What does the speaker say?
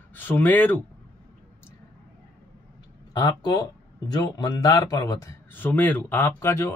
सुमेरु आपको जो मंदार पर्वत है, सुमेरु आपका जो